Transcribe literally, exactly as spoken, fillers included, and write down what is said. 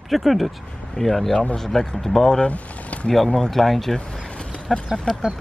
Je kunt het. Hier, en die andere zit lekker op de bodem. Hier ook nog een kleintje. Hup, hup, hup, hup.